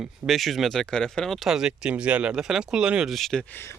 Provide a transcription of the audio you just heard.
500 metrekare falan o tarz ektiğimiz yerlerde falan kullanıyoruz işte.